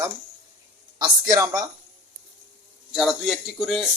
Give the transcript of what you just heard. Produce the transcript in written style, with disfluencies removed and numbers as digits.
আজকের আমরা যারা দুই একটি করে।